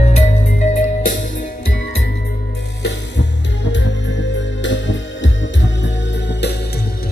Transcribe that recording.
(no speech)